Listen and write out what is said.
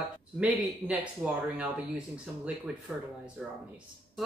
So maybe next watering I'll be using some liquid fertilizer on these.